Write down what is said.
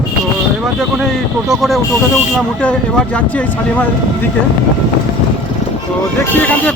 তো এবার দেখুন এই টোটোতে উঠলাম, উঠে এবার যাচ্ছি এই শালিমার দিকে। তো দেখছি এখান থেকে।